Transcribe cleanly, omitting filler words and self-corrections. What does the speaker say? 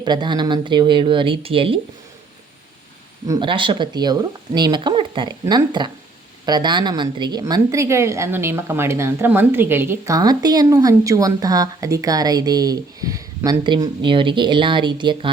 ಪ್ರಧಾನಮಂತ್ರಿಯು ಹೇಳುವ ರೀತಿಯಲ್ಲಿ ರಾಷ್ಟ್ರಪತಿಯವರು ನೇಮಕ ಮಾಡ್ತಾರೆ. ನಂತರ ಪ್ರಧಾನಮಂತ್ರಿಗೆ ಮಂತ್ರಿಗಳನ್ನು ನೇಮಕ ಮಾಡಿದ ನಂತರ ಮಂತ್ರಿಗಳಿಗೆ ಖಾತೆಯನ್ನು ಹಂಚುವಂತಹ ಅಧಿಕಾರ ಇದೆ. ಮಂತ್ರಿಯವರಿಗೆ ಎಲ್ಲ ರೀತಿಯ.